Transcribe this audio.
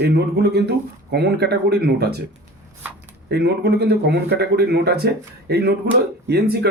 এই নোটগুলো কিন্তু কমন ক্যাটাগরির নোট আছে। এই নোটগুলো কিন্তু কমন ক্যাটাগরির নোট আছে। এই নোটগুলো এনসি।